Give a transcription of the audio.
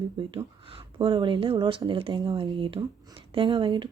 போயிட்டோம். போகிற வழியில் உழவர் சந்தையில் தேங்காய் வாங்கிக்கிட்டோம். தேங்காய் வாங்கிட்டு.